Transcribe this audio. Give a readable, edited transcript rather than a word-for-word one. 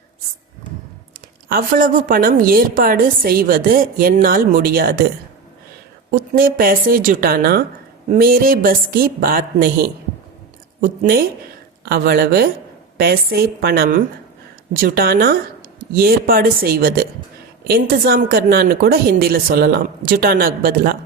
அவ்வளவு பணம் ஏற்பாடு செய்வது என்னால் முடியாது. உத்னே पैसे जुटाना मेरे बस की बात नहीं. உத்னே அவ்வளவு, पैसे பணம், ஜுட்டானா ஏற்பாடு செய்வது, இன்தசாம் கர்னான்னு கூட ஹிந்தியில் சொல்லலாம் ஜுட்டானாக்கு பதிலாக.